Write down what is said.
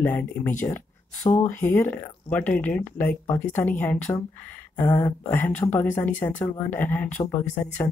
Land Imager. So here what I did, like Pakistani handsome, handsome Pakistani sensor 1 and handsome Pakistani sensor.